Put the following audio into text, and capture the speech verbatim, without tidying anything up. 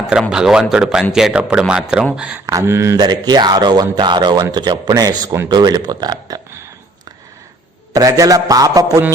మాత్రం భగవంతుడు పంచేటప్పుడు మాత్రం అందరికీ ఆరో వంతు ఆరో వంతు చొప్పున వేసుకుంటూ వెళ్ళిపోతారట. ప్రజల పాప పుణ్య.